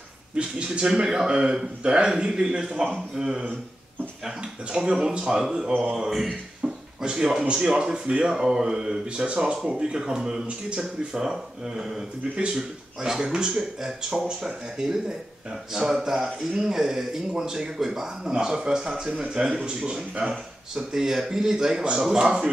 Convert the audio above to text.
I skal tilmelde jer. Der er en hel del efterhånden. Jeg tror, vi har rundt 30, og måske også lidt flere, og vi satser også på, at vi kan komme måske tæt på de 40. Det bliver pisse hyggeligt. Og I skal huske, at torsdag er helligdag, så der er ingen grund til ikke at gå i baren, når man så først har tilmeldt sig. Ja, lige præcis. Ja. Så det er billige drikkevarer i bussen. Så bare fyr.